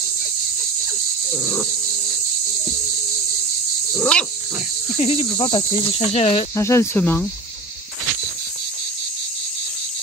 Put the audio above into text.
Je ne peux pas passer, j'ai changé l'agencement.